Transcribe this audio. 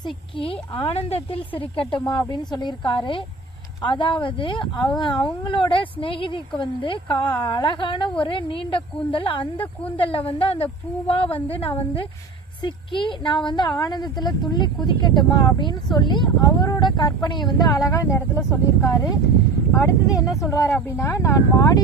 சிக்கி ஆனந்தத்தில் சிரிக்கட்டுமா அப்படின்னு சொல்லியிருக்காரு. அதாவது அவங்களோட சிநேகிதிக்கு வந்து அழகான ஒரு நீண்ட கூந்தல், அந்த கூந்தல்ல வந்து அந்த பூவா வந்து நான் வந்து சிக்கி நான் வந்து ஆனந்தத்துல துள்ளி குதிக்கட்டுமா அப்படின்னு சொல்லி அவரோட கற்பனையை வந்து அழகா இந்த இடத்துல சொல்லியிருக்காரு. அடுத்தது என்ன சொல்றாரு அப்படின்னா, நான் வாடி.